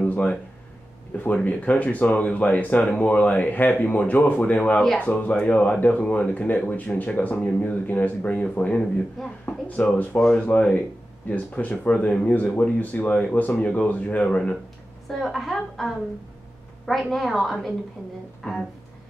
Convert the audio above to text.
It was like, for it to be a country song, it was like it sounded more like happy, more joyful than what I. So it was like, yo, I definitely wanted to connect with you and check out some of your music and actually bring you in for an interview. Yeah, thank you. So as far as like just pushing further in music, what do you see, like, what's some of your goals that you have right now? So I have, right now I'm independent. I've